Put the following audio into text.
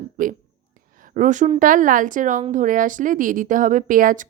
রসুনটা লালচে রং ধরে আসলে দিয়ে দিতে হবে পেঁয়াজ।